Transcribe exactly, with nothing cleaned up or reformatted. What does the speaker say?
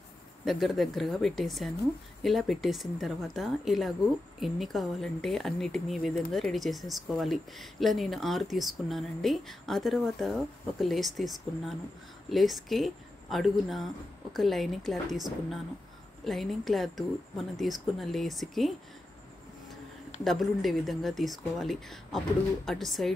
దగ్గర దగ్గరగా పెట్టేశాను. ఇలా పెట్టేసిన తర్వాత ఇలాగూ ఎన్ని కావాలంటే అన్నిటినీ ఈ విధంగా రెడీ చేసేసుకోవాలి. ఇలా నేను ఆరు తీసుకున్నానండి. ఆ తర్వాత ఒక లేస్ తీసుకున్నాను. లేస్కి అడుగున ఒక లైనింగ్ క్లాత్ తీసుకున్నాను. లైనింగ్ క్లాత్ మనం తీసుకున్న లేస్కి డబుల్ ఉండే విధంగా తీసుకోవాలి. అప్పుడు అటు సైడ్.